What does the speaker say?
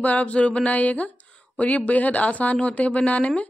बार आप ज़रूर बनाइएगा और ये बेहद आसान होते हैं बनाने में।